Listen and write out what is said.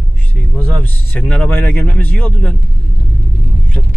İşte Yılmaz abi senin arabayla gelmemiz iyi oldu ben.